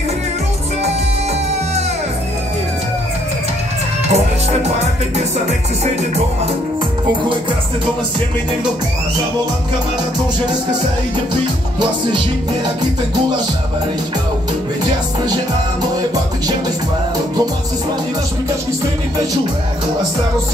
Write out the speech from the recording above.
Konečne pátek, kde sa nechce sedieť doma. Vonku je krásne, doneste mi niekto. Zavolám kamarátom, že dneska sa ide piť. Vlastne žiť nejaký ten guláš. Veď jasné, že áno, je pátek, žiadny spánok. Domáce spanie na špikačky striny tečú. A starosti.